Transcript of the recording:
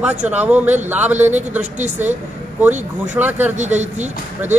चुनावों में लाभ लेने की दृष्टि से कोरी घोषणा कर दी गई थी। प्रदेश।